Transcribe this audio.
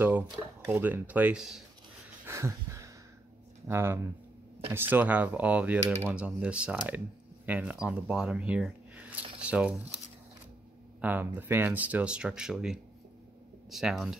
Hold it in place. I still have all the other ones on this side and on the bottom here, so the fan's still structurally sound.